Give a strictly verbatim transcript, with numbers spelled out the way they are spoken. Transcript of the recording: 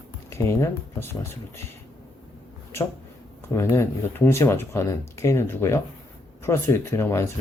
K는 플러스 마이너스 루트 이. 그쵸? 그러면은 이거 동시에 만족하는 K는 누구예요? 플러스 루트랑 마이너스.